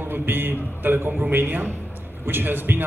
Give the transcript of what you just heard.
Would be Telekom Romania, which has been